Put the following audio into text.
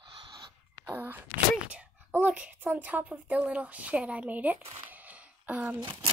Treat. Oh look, it's on top of the little shed I made it.